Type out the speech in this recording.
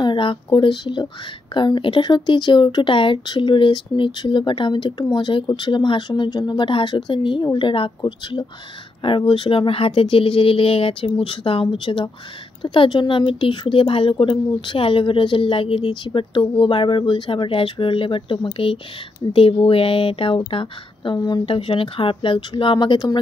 রাগ করেছিল, কারণ এটা সত্যি যে ও একটু টায়ার্ড ছিল, রেস্ট নিচ্ছিলো, বাট আমি তো একটু মজাই করছিলাম হাসানোর জন্য, বাট হাসাতে নিয়ে উল্টে রাগ করছিল আর বলছিলো আমার হাতে জেলি জেলি লেগে গেছে, মুছে দাও মুছে দাও। তো তার জন্য আমি টিস্যু দিয়ে ভালো করে মুছে aloe vera gel লাগিয়ে দিয়েছি, বাট তবুও বারবার বলছে আমার র্যাশ বেরোলে বাট তোমাকেই দেবো এটা ওটা। তো মনটা ভীষণই খারাপ লাগছিলো। আমাকে তোমরা।